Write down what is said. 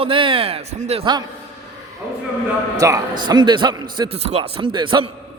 네, 3대3. 자, 3대3 세트 스코어 3대3.